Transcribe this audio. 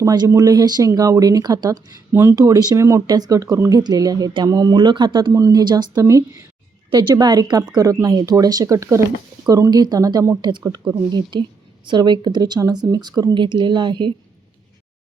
माझी मुलं ह्या शेंगा आवडीने खातात म्हणून थोडीशी मी मोठ्याच कट करून घेतलेले आहे. त्यामुळं मुलं खातात म्हणून हे जास्त मी त्याचे बारीक काप करत नाही. थोडेसे कट करून घेताना त्या मोठ्याच कट करून घेते. सर्व एकत्र छान असं मिक्स करून घेतलेलं आहे.